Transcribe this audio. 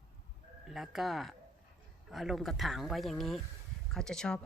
แล้วก็ เอาลงกระถางไว้อย่างนี้ เขาจะชอบ